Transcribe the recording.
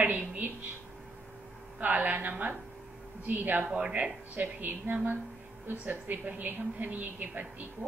हरी मिर्च, काला नमक, जीरा पाउडर, सफ़ेद नमक। तो सबसे पहले हम धनिए के पत्ती को